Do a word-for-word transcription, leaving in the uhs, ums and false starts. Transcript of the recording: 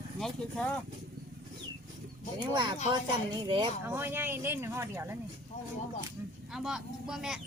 ไงคือเธอ นี่ว่าพ่อจำนี่แหละ เอาห่อใหญ่เล่นห่อเดียวแล้วนี่ เอาบ่บ่แม่